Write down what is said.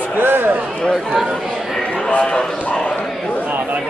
Good. Okay.